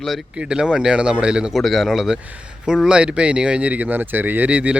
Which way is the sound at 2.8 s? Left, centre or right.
Right.